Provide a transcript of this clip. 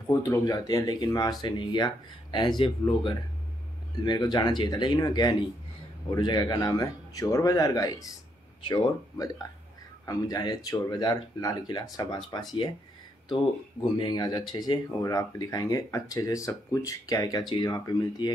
बहुत लोग जाते हैं, लेकिन मैं आज तक नहीं गया as a vlogger. मेरे को जाना चाहिए था लेकिन मैं गया नहीं। और उस जगह का नाम है चोर बाज़ार गाइस, चोर बाज़ार। हम जा रहे हैं चोर बाज़ार, लाल किला सब आसपास ही है, तो घूमेंगे आज अच्छे से और आपको दिखाएंगे अच्छे से सब कुछ, क्या क्या चीज़ वहाँ पे मिलती है।